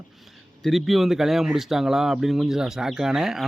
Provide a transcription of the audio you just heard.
திருப்பியும் வந்து கல்யாணம் முடிச்சிட்டாங்களா அப்படின்னு கொஞ்சம் ஷாக்கானேன்.